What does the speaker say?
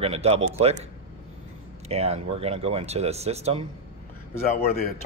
We're going to double click and we're going to go into the system. Is that where the